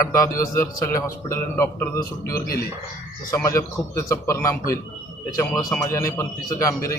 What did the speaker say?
8-10 दिवस जर सगळे हॉस्पिटल आणि डॉक्टर जर सुट्टीवर गेले तर समाजात खूप त्याचा परिणाम होईल. त्याच्यामुळं समाजाने पण तिचं गांभीर्य.